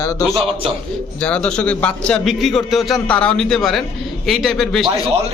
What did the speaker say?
যারা দর্শক এই বাচ্চা বিক্রি করতেও চান তারাও নিতে পারেন। এই টাইপের বেশ কিছু।